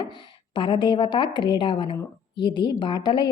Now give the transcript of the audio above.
పరదేవతా క్రీడావనము. ఇది బాటల.